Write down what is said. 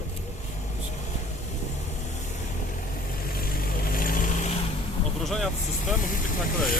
Odmrożenia systemu żółtych naklejek.